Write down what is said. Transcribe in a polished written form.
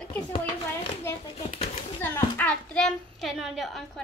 Perché se voglio fare altre idee, perché ci sono altre che non le ho ancora.